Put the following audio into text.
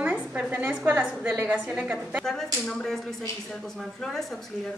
Pertenezco a la subdelegación Ecatepec. Buenas tardes, mi nombre es Luisa Giselle Guzmán Flores, auxiliar.